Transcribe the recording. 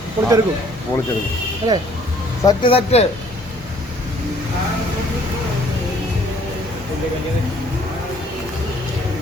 പൊളിച്ചെടുക്കും. പൊളിച്ചെടുക്കും. അല്ലേ? Set set.